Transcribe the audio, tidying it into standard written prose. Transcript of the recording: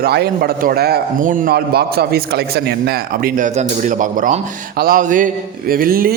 ராயன் படத்தோட 3 நாள் box office collection என்ன அப்படின்றத அந்த வீடியோவில் பார்க்க போகிறோம். அதாவது வெள்ளி,